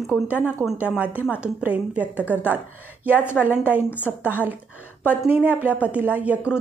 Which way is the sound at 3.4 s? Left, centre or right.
Right.